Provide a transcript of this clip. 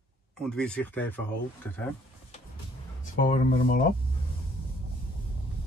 Und wie sich der verhält. Jetzt fahren wir mal ab.